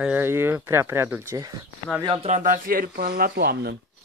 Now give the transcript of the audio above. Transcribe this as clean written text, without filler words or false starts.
E prea, prea dulce. Aveam trandafiri până la toamnă.